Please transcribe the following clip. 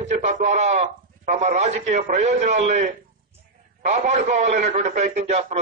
తద్వారా తమ రాజకీయ ప్రయోజనాల్ని కాపాడుకోవాలనేటువంటి ప్రయత్నం చేస్తున్నారు.